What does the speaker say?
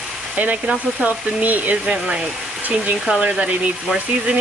And I can also tell if the meat isn't changing color that it needs more seasoning.